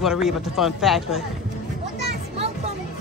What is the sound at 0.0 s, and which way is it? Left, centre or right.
Speech, centre.